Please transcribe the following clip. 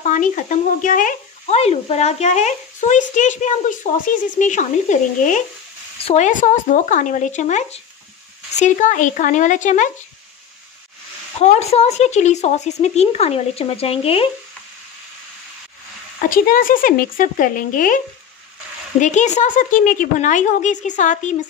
पानी ख़त्म हो गया है, ऑयल ऊपर आ गया है। सो इस स्टेज पे हम कुछ सॉसेस इसमें शामिल करेंगे। सोया सॉस 2 खाने वाले चम्मच, सिरका 1 खाने वाला चम्मच, हॉट सॉस या चिली सॉस इसमें 3 खाने वाले चम्मच जाएंगे। अच्छी तरह से इसे मिक्सअप कर लेंगे। देखिए साथ साथ कीमे की भुनाई होगी, इसके साथ ही।